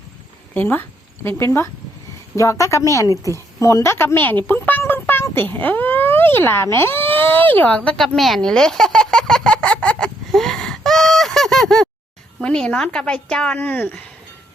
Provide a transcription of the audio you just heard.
เล่นบ่เล่นเป็นบ่ หยอกตะกับแม่นี่ติหมุนตะกับแม่นี่ปึ้งปังปึ้งปังติเอ้ยล่ะแม่ หยอกตะกับแม่นี่เลย มื้อนี้นอนกับไอ้จอน